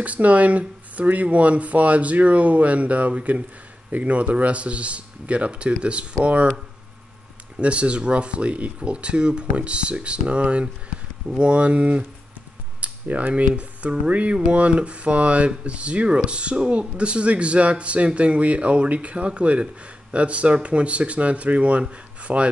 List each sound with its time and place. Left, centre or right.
0.0 s a man's voice: right
7.5 s a man's voice: right